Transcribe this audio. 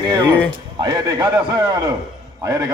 Aí é Edgar descendo. Aí Edgar.